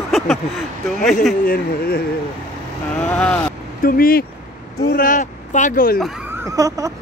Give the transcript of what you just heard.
Tumi. Ay, yan mo. Yan. Ah. Tumi pura pagol.